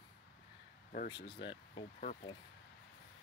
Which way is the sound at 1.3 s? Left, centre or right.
Left.